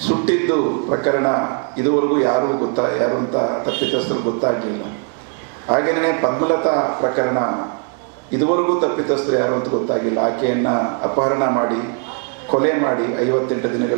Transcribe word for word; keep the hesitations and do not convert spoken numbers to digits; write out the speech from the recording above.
ಸುಟ್ಟಿದ್ದು ಪ್ರಕರಣ ಇದುವರೆಗೂ ಯಾರೂ ಗೊತ್ತಾ ಯಾರು ಅಂತ ತಪ್ಪಿತಸ್ಥರು ಗೊತ್ತಾಗಲಿಲ್ಲ. ಹಾಗೆಯೇ ಪದ್ಮಲತಾ ಪ್ರಕರಣ ಇದುವರೆಗೂ ತಪ್ಪಿತಸ್ಥರು ಯಾರು ಅಂತ ಗೊತ್ತಾಗಿಲ್ಲ. ಆಕೆಯನ್ನು ಅಪಹರಣ ಮಾಡಿ ಕೊಲೆ ಮಾಡಿ ಐವತ್ತೆಂಟು ದಿನಗಳ.